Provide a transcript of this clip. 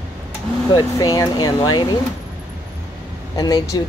Hood fan and lighting. And they do